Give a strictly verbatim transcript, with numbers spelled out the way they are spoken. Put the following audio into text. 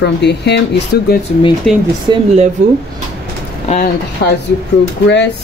From the hem, it's still going to maintain the same level, and as you progress